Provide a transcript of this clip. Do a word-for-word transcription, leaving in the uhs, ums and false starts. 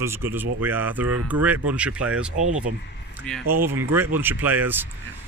As good as what we are. They're a great bunch of players, all of them. Yeah. All of them, great bunch of players.